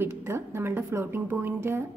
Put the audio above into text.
Width നമ്മളുടെ floating point.